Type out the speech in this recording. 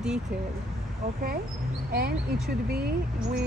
Detail, okay? And it should be with.